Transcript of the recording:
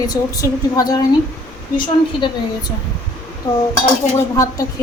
গেছে, ওটসের রুটি ভাজা হয়নি, ভীষণ খিদে পেয়ে গেছে। তো অল্প করে ভাতটা খেয়ে।